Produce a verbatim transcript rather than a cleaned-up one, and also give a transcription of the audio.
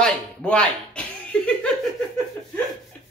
Buhay! Buhay!